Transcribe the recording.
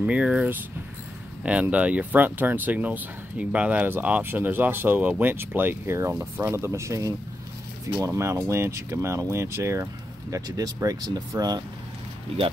Mirrors and your front turn signals. You can buy that as an option. There's also a winch plate here on the front of the machine. If you want to mount a winch, you can mount a winch there. You got your disc brakes in the front. You got